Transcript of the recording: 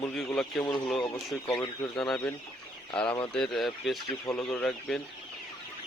মুরগিগুলো কেমন হলো অবশ্যই কমেন্ট করে জানাবেন, আর আমাদের পেজটি ফলো করে রাখবেন।